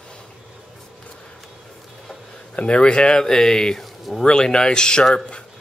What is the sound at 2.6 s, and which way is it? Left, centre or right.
Speech, left.